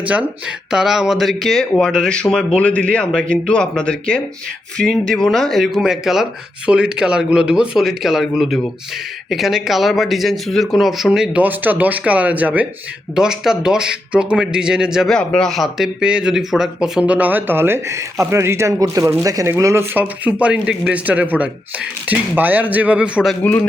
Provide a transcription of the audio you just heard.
চান, তারা আমাদেরকে অর্ডারের সময় বলে দিলে আমরা কিন্তু আপনাদেরকে প্রিন্ট দিব না, এরকম এক কালার সলিড কালারগুলো দেবো, সলিড কালারগুলো দেবো। এখানে কালার বা ডিজাইন চুজের কোনো অপশন নেই। 10টা 10 কালারে যাবে, 10টা 10 রকমের ডিজাইনের যাবে। আপনারা হাতে পেয়ে যদি প্রোডাক্ট পছন্দ না হয়, তাহলে আপনারা রিটার্ন করতে পারবেন। দেখেন, এগুলো হলো সব সুপার ইনটেক ব্লেস্টারের প্রোডাক্ট। ঠিক বায়ার যেভাবে প্রোডাক্টগুলো।